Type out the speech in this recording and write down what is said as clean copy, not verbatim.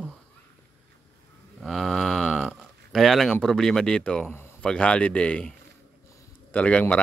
Kaya lang ang problema dito, pag holiday, talagang marami.